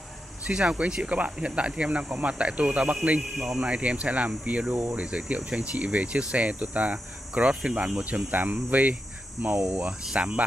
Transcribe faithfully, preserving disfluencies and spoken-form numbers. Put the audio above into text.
Xin chào quý anh chị và các bạn, hiện tại thì em đang có mặt tại Toyota Bắc Ninh và hôm nay thì em sẽ làm video để giới thiệu cho anh chị về chiếc xe Toyota Cross phiên bản một chấm tám V màu xám bạc.